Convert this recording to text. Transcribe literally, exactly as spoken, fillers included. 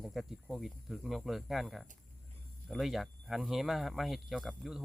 ตั้งแต่ติดโควิดถูกยกเลิกงานก็ ก็เลยอยากหันเหมามาเฮ็ดเกี่ยวกับ YouTube.